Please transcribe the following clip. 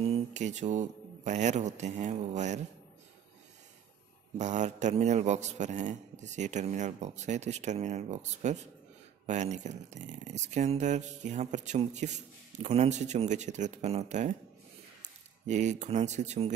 के जो वायर होते हैं वो वायर बाहर टर्मिनल बॉक्स पर हैं। जैसे ये टर्मिनल बॉक्स है तो इस टर्मिनल बॉक्स पर वायर निकलते हैं। इसके अंदर यहाँ पर चुंबकीय घुर्णनशील चुंबकीय क्षेत्र उत्पन्न होता है। ये घुर्णनशील चुंबकीय।